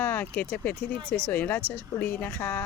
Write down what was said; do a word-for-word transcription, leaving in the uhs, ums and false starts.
เกตจากเพจที่ดินสวยๆในราชบุรีนะคะ